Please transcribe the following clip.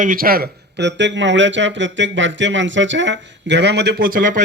विचार प्रत्येक मावळ्याच्या, प्रत्येक भारतीय माणसाच्या घरामध्ये पोहोचला पाहिजे.